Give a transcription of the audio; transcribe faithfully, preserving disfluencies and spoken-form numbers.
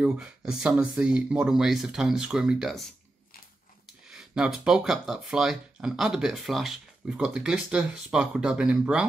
As some of the modern ways of tying a squirmy does. Now to bulk up that fly and add a bit of flash, we've got the Glister Sparkle Dubbing in brown.